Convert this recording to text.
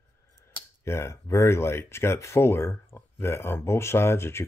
Yeah, very light. It's got fuller that on both sides that you